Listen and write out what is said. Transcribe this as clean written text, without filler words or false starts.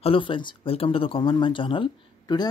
Hello friends, welcome to the Common Man channel. Today